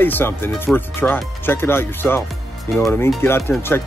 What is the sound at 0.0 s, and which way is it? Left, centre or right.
Speech, centre.